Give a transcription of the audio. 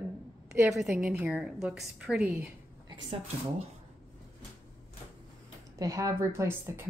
Everything in here looks pretty acceptable. They have replaced the